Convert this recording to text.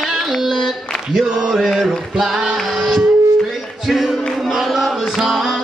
And let your arrow fly straight to my lover's heart.